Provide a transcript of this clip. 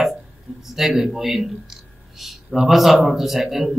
To take a point. Lava suffer to second.